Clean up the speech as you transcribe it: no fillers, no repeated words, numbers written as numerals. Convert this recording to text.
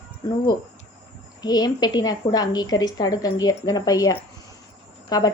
నువ్వు ఏం పెట్టినా కూడా అంగీకరిస్తాడు గణపయ్య. కాబట్టి.